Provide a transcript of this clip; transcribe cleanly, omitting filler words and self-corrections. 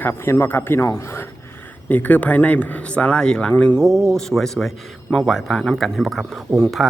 ครับเห็นบ่ครับพี่น้อง นี่คือภายในศาลาอีกหลังหนึ่งโอ้สวยสวยมาไหว้พระน้ำกันเห็นบ่ครับ องค์พระ